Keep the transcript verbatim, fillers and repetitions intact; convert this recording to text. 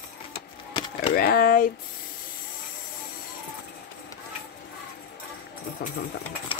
Alright. Come, come, come, come.